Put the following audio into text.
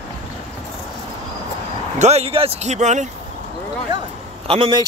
Go ahead, you guys can keep running. I'm gonna make